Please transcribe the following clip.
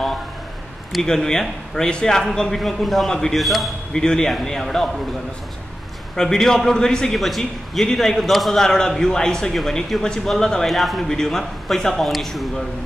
Click गर्नु यहाँ र यसै आफ्नो कम्प्युटरमा कुन ठाउँमा भिडियो छ, भिडियोले हामीले यहाँबाट अपलोड गर्न सक्छौँ। र भिडियो अपलोड गरिसकेपछि यदि तपाईँको 10,000वटा भ्यू आइसक्यो भने त्यो पछि बल्ल तपाईँले आफ्नो भिडियोमा पैसा पाउने सुरु गर्नुहुन्छ।